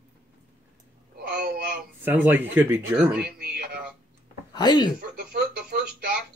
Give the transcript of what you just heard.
Oh, Sounds like he could be German. The first doctor.